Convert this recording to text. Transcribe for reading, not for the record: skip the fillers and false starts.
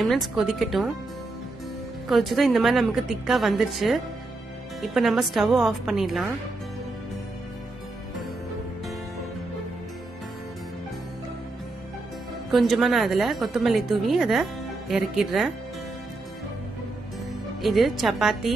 Minutes கொதிக்கட்டும். கொதிச்சதும் இந்த மாதிரி நமக்கு திக்கா வந்துருச்சு. இப்போ நம்ம ஸ்டவ் ஆஃப் பண்ணிடலாம். கொஞ்சமாக நான் அதில் கொத்தமல்லி தூவி அதை இறக்கிடுறேன். இது சப்பாத்தி.